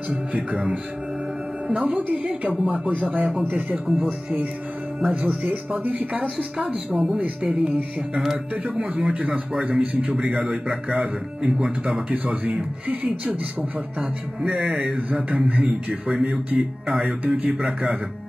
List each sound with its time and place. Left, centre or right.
0.3 s speech: right
5.0 s speech: right
5.4 s speech: right
6.3 s speech: centre